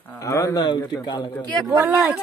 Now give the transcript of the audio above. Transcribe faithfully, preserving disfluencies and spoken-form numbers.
आवा ना टिका लगा। बोलै।